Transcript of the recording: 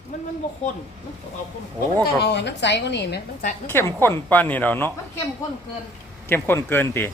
มันบ่ข้นมันต้องเอาข้น โอ้ มันต้องเอาให้มันใสกว่านี้ไหมมันใส เข้มข้นปานนี้แล้วเนาะ มันเข้มข้นเกิน เข้มข้นเกินติ